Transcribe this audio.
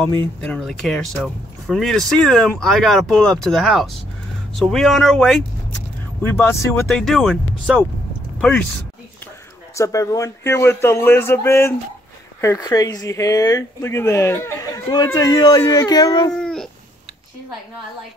Me, they don't really care. So for me to see them, I gotta pull up to the house. So we on our way. We about to see what they doing. So peace. What's up, everyone? Here with Elizabeth, her crazy hair. Look at that. What's up? You like your camera? She's like, no, I like.